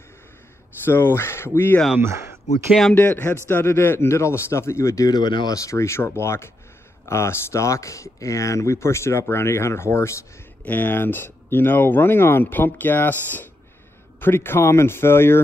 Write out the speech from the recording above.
So we cammed it, head studded it, and did all the stuff that you would do to an LS3 short block stock, and we pushed it up around 800 horse. And you know, running on pump gas, pretty common failure.